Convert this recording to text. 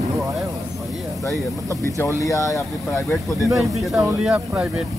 जो है वो सही है। सही है, मतलब बिचौलिया या फिर प्राइवेट को देते नहीं, बिचौलिया प्राइवेट।